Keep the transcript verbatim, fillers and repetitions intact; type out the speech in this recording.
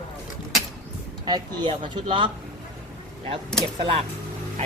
แค่เกี่ยวกับชุดล็อก แล้วเก็บสลัก